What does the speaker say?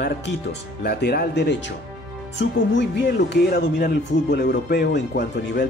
Marquitos, lateral derecho. Supo muy bien lo que era dominar el fútbol europeo en cuanto a nivel.